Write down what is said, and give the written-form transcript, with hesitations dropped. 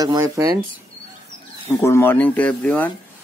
My friends, good morning to everyone.